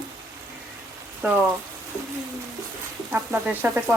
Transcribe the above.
তো আপনাদের সাথে।